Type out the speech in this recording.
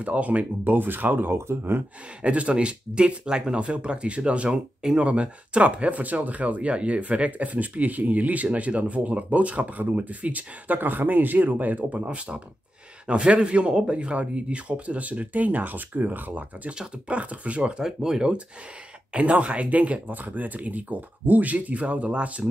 Het algemeen boven schouderhoogte. Hè? En dus dan is dit, lijkt me dan veel praktischer dan zo'n enorme trap. Hè? Voor hetzelfde geld, ja, je verrekt even een spiertje in je lies en als je dan de volgende dag boodschappen gaat doen met de fiets, dan kan gemeen zeer doen bij het op- en afstappen. Nou, verder viel me op bij die vrouw die schopte, dat ze de teennagels keurig gelakt had. Het zag er prachtig verzorgd uit, mooi rood. En dan ga ik denken, wat gebeurt er in die kop? Hoe zit die vrouw de laatste